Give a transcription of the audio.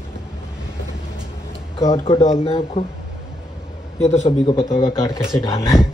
Card को डालना है आपको, ये तो सभी को पता होगा कार्ड कैसे डालना है।